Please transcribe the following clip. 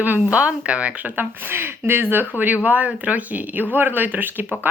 Банками, якщо там десь захворіваю трохи і горло, і трошки.